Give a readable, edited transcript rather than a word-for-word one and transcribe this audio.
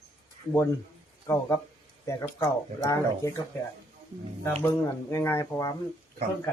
บน9กับ8กับ9ล่างกับ7กับ8ถ้าเบิ่งกันง่ายๆเพราะว่ามันชนกัน